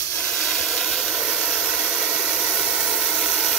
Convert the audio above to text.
(no speech)